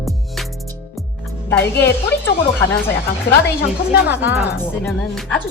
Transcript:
날개 뿌리 쪽으로 가면서 약간 그라데이션 톤 변화가 있으면은 아주.